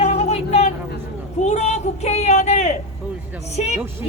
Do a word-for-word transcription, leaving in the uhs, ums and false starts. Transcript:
하고 있던 구로 국회의원을 서울시장 역시.